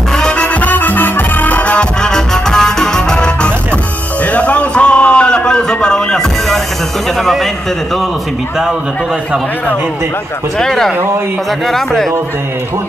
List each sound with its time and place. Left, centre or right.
0.6 s music: left
1.8 s music: centre
4.3 s a sound: left
10.6 s speech: centre